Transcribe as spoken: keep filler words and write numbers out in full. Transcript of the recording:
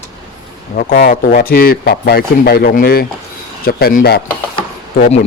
แล้วก็ตัวที่ปรับใบขึ้นใบลงนี้ จะเป็นแบบ ตัวหมุน